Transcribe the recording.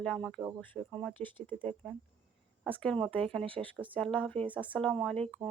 আমাকে অবশ্যই ক্ষমা দৃষ্টিতে দেখবেন। আজকের মতো এখানে শেষ করছি। আল্লাহ হাফিজ। আসসালামু আলাইকুম।